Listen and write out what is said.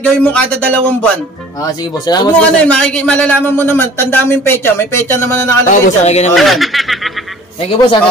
Gawin mo kada 2 buwan. Ah, sige boss. Salamat boss. Huwag mo ano yun, malalaman mo naman. Tandaan mo yung petsa. May petsa naman na nakalagay dyan. Ah, boss, nakalagay naman. Oh, yan. Thank you, boss.